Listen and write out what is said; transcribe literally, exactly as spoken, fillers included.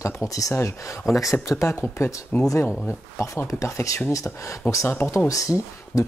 d'apprentissage. On n'accepte pas qu'on peut être mauvais, on est parfois un peu perfectionniste. Donc c'est important aussi de